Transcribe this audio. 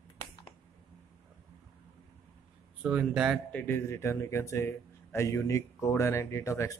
So in that it is written, you can say a unique code and a date of expiry.